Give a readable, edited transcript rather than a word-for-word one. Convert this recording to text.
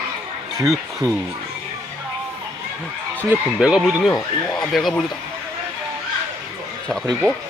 듀크 신제품 메가볼드네요. 우와, 메가볼드다. 자, 그리고